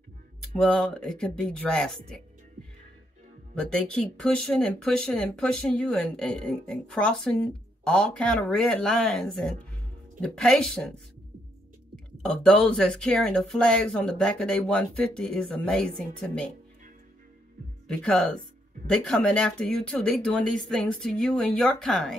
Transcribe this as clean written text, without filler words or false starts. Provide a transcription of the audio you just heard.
Well, it could be drastic. But they keep pushing and pushing and pushing you and crossing all kind of red lines. And the patience of those that's carrying the flags on the back of their 150 is amazing to me. Because they coming after you too. They doing these things to you and your kind.